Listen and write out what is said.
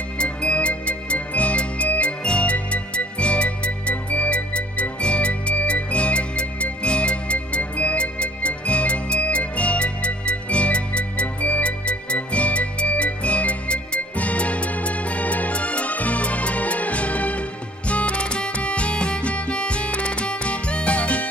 (no speech)